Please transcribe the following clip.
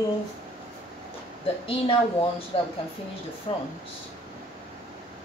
Move the inner one so that we can finish the front.